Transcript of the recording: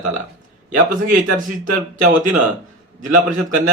आला. याप्रसंगी HRC च्या वतीनं जिल्हा परिषद कन्या.